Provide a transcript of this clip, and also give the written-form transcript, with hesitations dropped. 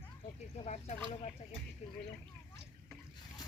ফকিরকে বাচ্চা বলো, বাচ্চাকে ফকির বলো।